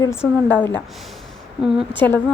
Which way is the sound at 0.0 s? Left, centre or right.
Centre.